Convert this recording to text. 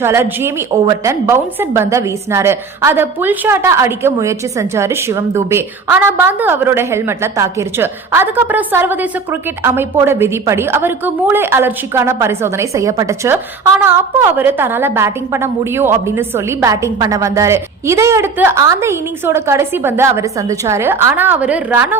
Jamie Overton bouncer பந்த வீசினாரு. அத புல் ஷாட்டா அடிக்க முயற்சி செஞ்சாரு சிவம் துபே. ஆனா பந்து அவரோட ஹெல்மெட்ல தாக்கிருச்சு. அதுக்கப்புறம் சர்வதேச கிரிக்கெட் அமைப்போட விதிப்படி அவருக்கு மூளை அலர்ச்சிக்கான பரிசோதனை செய்யப்பட்டுச்சு. ஆனா அப்போ அவரு தன்னால பேட்டிங் பண்ண முடியும் அப்படின்னு சொல்லி பேட்டிங் பண்ண வந்தாரு. இதையடுத்து அந்த இன்னிங்ஸோட கடைசி பந்தை அவர் சந்திச்சாரு. ஆனா அவரு ரன்